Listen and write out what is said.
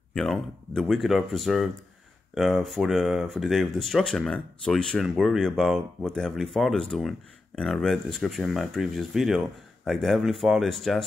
You know, the wicked are preserved for the day of destruction, man. So you shouldn't worry about what the Heavenly Father is doing. And I read the scripture in my previous video. Like, the Heavenly Father is